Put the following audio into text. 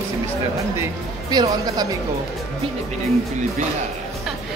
Si Mr. Handy. Pero ang katabi ko, Binibining Pilipinas.